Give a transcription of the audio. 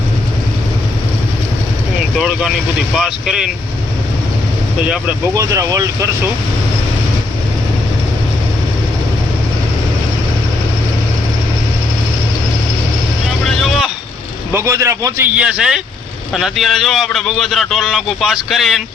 ધોળકાની બધી પાસ કરીને પછી આપણે બગોદરા હોલ્ડ કરશું. આપણે જુઓ બગોદરા પહોંચી ગયા છે અને અત્યારે જો આપણે બગોદરા ટોલ નાકું પાસ કરીને.